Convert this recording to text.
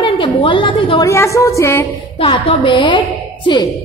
કે બોલ નથી તો વળી આ શું છે? તો આ તો બેટ છે.